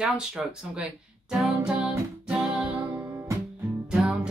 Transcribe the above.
Downstroke. So I'm going down, down, down, down,